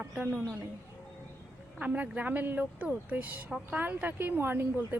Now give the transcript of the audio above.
আফটারনুনও নেই। আমরা গ্রামের লোক তো, তো এই সকালটাকেই মর্নিং বলতে।